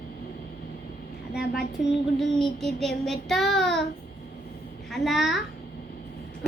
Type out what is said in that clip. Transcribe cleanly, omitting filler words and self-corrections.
থালা বাসনগুলো নিতে দেবে তো? থালা।